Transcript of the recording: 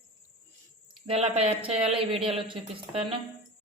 ఇది ఎలా తయారు చేయాలో ఈ వీడియోలో చూపిస్తాను.